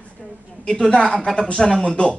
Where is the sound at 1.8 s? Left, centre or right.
Left.